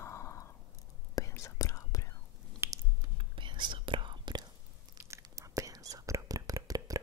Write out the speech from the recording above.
Penso proprio, penso proprio, ma penso proprio, proprio, proprio.